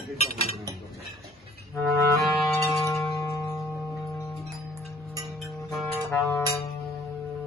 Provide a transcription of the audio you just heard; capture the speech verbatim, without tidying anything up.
(no speech)